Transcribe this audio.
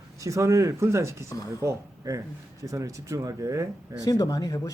시선을 분산시키지 말고, 예, 시선을 집중하게. 예. 선생님도 많이 해보셨.